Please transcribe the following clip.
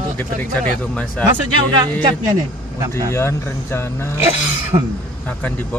Diperiksa di rumah sakit. Maksudnya udah capnya nih. Kemudian rencana akan dibawa.